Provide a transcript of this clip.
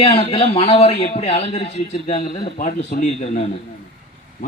கல்யாணத்துல மணவரை எப்படி அலங்கரிச்சு வச்சிருக்காங்கிறத இந்த பாட்டுல சொல்லியிருக்கிறேன் நான்.